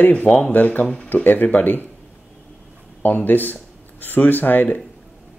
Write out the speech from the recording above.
Very warm welcome to everybody on this suicide.